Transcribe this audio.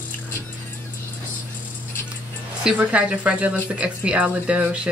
Supercalifragilisticexpialidocious.